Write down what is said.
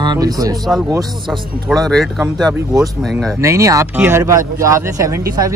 हाँ बिल्कुल। इस साल गोश्त थोड़ा रेट कम थे, अभी गोश्त महंगा है। नहीं, आपकी हर बात जो आपने 75।